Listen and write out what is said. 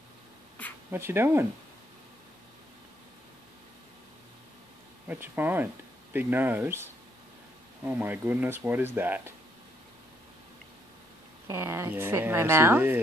What you doing? What you find? Big nose. Oh my goodness, what is that? Can it fit in my mouth? Yes, it is.